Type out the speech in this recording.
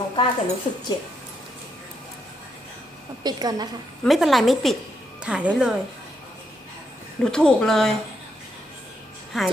กล้าแต่รู้สึกเจ็บ ปิดก่อนนะคะ ไม่เป็นไรไม่ปิดถ่ายได้เลย ดูถูกเลย หาย